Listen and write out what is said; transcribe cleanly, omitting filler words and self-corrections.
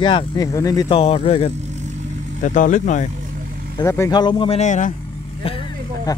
ยากนี่ตรงนี้มีตอด้วยกัน แต่ตอลึกหน่อย แต่ถ้าเป็นข้าวล้มก็ไม่แน่นะ